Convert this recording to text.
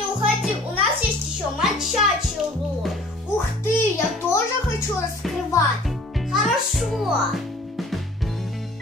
Уходи, у нас есть еще мальчачий рот. Ух ты, я тоже хочу раскрывать. Хорошо.